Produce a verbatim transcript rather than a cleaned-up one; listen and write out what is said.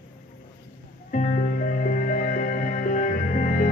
(no speech)